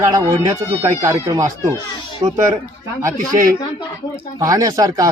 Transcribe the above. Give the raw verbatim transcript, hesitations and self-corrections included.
गाडा ओढण्याचा जो काही कार्यक्रम असतो तो तर अतिशय पाहण्यासारखा.